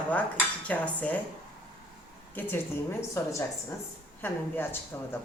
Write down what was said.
Tabak, iki kase getirdiğimi soracaksınız. Hemen bir açıklamada.